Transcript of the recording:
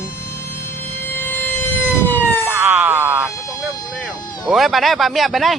ป้า มันต้องเร็วอยู่แล้ว โอ้ย ไปไหน พาเมียไปไหน